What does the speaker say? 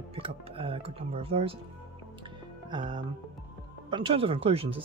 Pick up a good number of those. But in terms of inclusions,